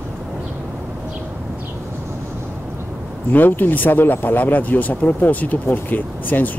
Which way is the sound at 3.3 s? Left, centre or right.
Left.